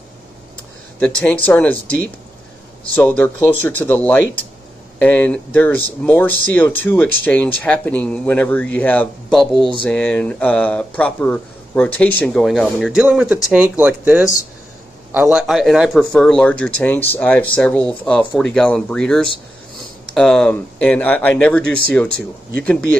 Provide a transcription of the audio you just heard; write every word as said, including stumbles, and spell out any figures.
The tanks aren't as deep, so they're closer to the light, and there's more C O two exchange happening whenever you have bubbles and uh, proper rotation going on. When you're dealing with a tank like this, I like, I, and I prefer larger tanks. I have several uh, forty gallon breeders, um, and I, I never do C O two. You can be